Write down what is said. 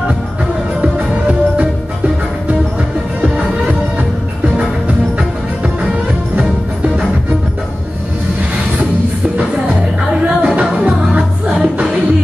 Seni sever arabama atlar gelir.